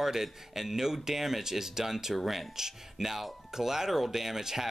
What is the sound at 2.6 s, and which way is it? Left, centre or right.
Speech, centre.